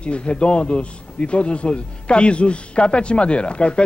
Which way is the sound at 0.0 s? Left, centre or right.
Left.